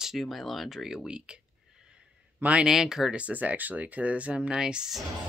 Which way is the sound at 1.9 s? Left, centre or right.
Centre.